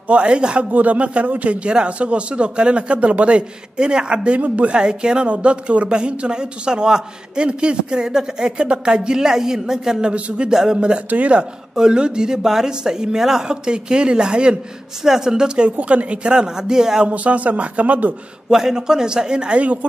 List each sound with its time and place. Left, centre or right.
0.1 s a man's voice: right
0.7 s a man's voice: right; by 10.1 s centre
10.1 s a man's voice: right
10.5 s speech: centre
11.1 s a man's voice: right
11.7 s speech: centre
17.1 s a man's voice: right
18.5 s speech: centre; by 19.9 s right